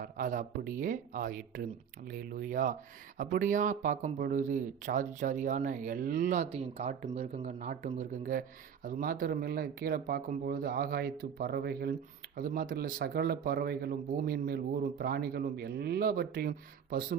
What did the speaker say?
அது அப்படியே ஆயிற்று. அல்லேலூயா. அப்படியா பார்க்கும் பொழுது ஜாதி ஜாதியான எல்லாத்தையும், காட்டு மிருகங்க, நாட்டு மிருகங்க, அது மாத்திரமில்லை, கீழே பார்க்கும்பொழுது ஆகாயத்து பறவைகள், அது மாத்திரம் இல்லை, சகல பறவைகளும் பூமியின் மேல் ஊறும் பிராணிகளும் எல்லாவற்றையும் பசு.